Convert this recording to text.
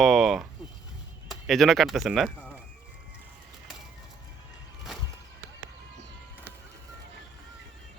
এই জন্য কাটতেছেন না?